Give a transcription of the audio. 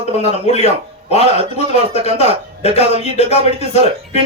ಬಂದ ಮೂಡ್ಲಿಗ ಬಹಳ ಅದ್ಭುತ ಬಾರಿಸ್ತಕ್ಕಂತ ಡಗ್ಗಾದ. ಈ ಡಗ್ಗ ಬಡಿತೀವಿ ಸರ್.